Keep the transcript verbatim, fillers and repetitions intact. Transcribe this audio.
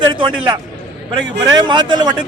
ತಗೊಂಡಿಲ್ಲ. ಬರೀ ಬರೇ ಮಾತಲ್ಲಿ ಹೊಟ್ಟೆ.